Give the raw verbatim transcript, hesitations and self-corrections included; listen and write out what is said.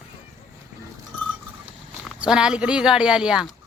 सोन्या, अलीकडे ही गाडी आली या.